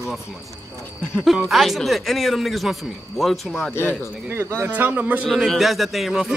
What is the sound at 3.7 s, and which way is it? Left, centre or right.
Speech, left.